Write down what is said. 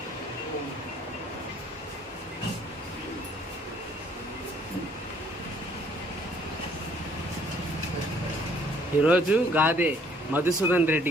ఈరోజు గాదే మధుసూదన్ రెడ్డి.